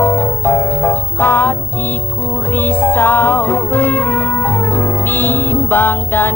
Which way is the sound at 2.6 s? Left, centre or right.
Left.